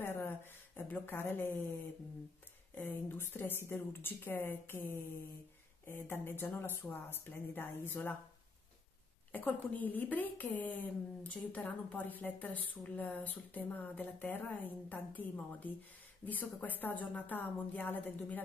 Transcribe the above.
Per bloccare le industrie siderurgiche che danneggiano la sua splendida isola. Ecco alcuni libri che ci aiuteranno un po' a riflettere sul tema della terra in tanti modi, visto che questa giornata mondiale del 2020